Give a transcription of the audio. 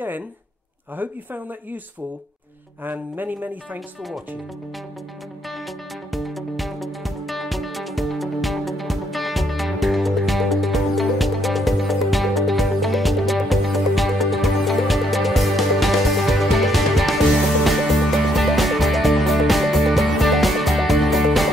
Again, I hope you found that useful, and many, many thanks for watching.